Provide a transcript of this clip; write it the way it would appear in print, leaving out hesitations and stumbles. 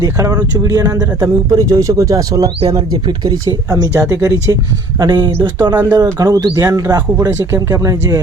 દેખાડવાનું છું વિડીયોના અંદર. તમે ઉપર જોઈ શકો છો, આ સોલાર પેનલ જે ફિટ કરી છે અમે જાતે કરી છે. અને દોસ્તો, આના અંદર ઘણું બધું ધ્યાન રાખવું પડે છે, કેમ કે આપણે જે